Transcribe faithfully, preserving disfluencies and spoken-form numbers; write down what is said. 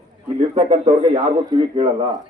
ಇಲ್ಲಿರ್ತಕ್ಕಂಥವ್ರಿಗೆ ಯಾರಿಗೂ ಕಿವಿ ಕೇಳಲ್ಲ.